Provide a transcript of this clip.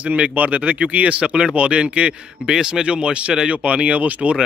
दिन में एक बार देते थे, क्योंकि ये सकुलेंट पौधे, इनके बेस में जो मॉइस्चर है, जो पानी है, वो स्टोर।